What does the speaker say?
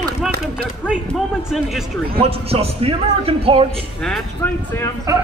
And welcome to Great Moments in History. But just the American parts. That's right, Sam.